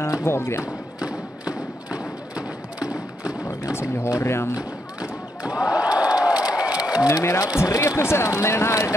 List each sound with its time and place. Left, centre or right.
0.0 s speech: left
1.5 s thump: centre
4.2 s speech: left
5.4 s a sound: centre
7.1 s speech: left
8.0 s speech: left